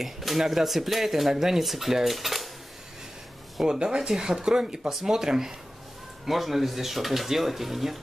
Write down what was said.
Иногда цепляет, иногда не цепляет. Вот, давайте откроем и посмотрим, можно ли здесь что-то сделать или нет.